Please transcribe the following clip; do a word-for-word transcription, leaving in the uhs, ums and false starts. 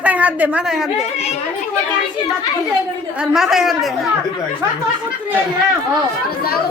মাথায় হাত দে, মাথায় হাত দে, আর মাথায় হাত দে।